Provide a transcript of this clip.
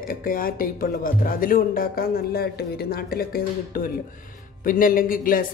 ഒക്കെ ആ ടൈപ്പുള്ള പാത്രം അതിലും ഉണ്ടാക്കാൻ നല്ലതായിട്ട് വരും. നാട്ടിലൊക്കെ ഇത് കിട്ടുമല്ലോ. പിന്നെ അല്ലെങ്കിൽ ഗ്ലാസ്.